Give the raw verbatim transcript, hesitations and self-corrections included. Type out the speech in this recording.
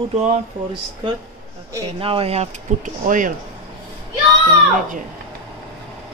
Put on for skirt. Okay, now I have to put oil. Can imagine.